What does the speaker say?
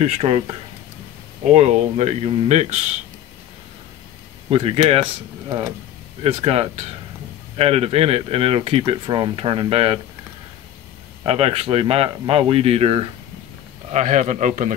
Two-stroke oil that you mix with your gas, it's got additive in it, and it'll keep it from turning bad. I've actually, my weed eater, I haven't opened the